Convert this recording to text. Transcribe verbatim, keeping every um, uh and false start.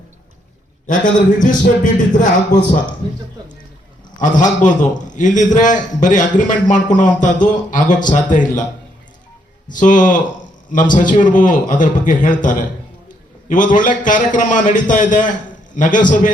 ಯಾಕಂದ್ರೆ registered deed ಇದ್ರೆ ಆಗ್ಬೋದು ಸರ್, ಅದು ಆಗ್ಬೋದು. ಇಲ್ದಿದ್ರೆ ಬರೀ ಅಗ್ರಿಮೆಂಟ್ ಮಾಡ್ಕೊಳ್ಳುವಂಥದ್ದು ಆಗೋಕ್ ಸಾಧ್ಯ ಇಲ್ಲ. ಸೊ ನಮ್ಮ ಸಚಿವರು ಅದರ ಬಗ್ಗೆ ಹೇಳ್ತಾರೆ. ಇವತ್ತು ಒಳ್ಳೆ ಕಾರ್ಯಕ್ರಮ ನಡೀತಾ ಇದೆ ನಗರಸಭೆ.